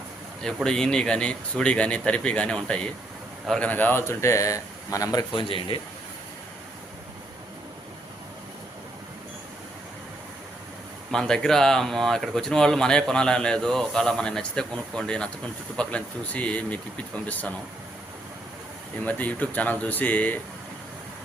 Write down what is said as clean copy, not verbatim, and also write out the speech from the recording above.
ఎప్పుడు ఈని కానీ సూడి కానీ తరిపి కానీ ఉంటాయి. ఎవరికైనా కావాల్సింటే మా నెంబర్కి ఫోన్ చేయండి. మన దగ్గర ఇక్కడికి వచ్చిన వాళ్ళు మనమే కొనాలని లేదు. ఒకవేళ మనకి నచ్చితే కొనుక్కోండి, నచ్చకుండా చుట్టుపక్కల చూసి మీకు ఇప్పించి పంపిస్తాను. ఈ మధ్య యూట్యూబ్ ఛానల్ చూసి.